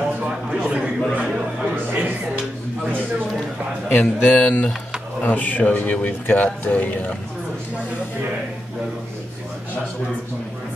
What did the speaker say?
And then I'll show you, we've got a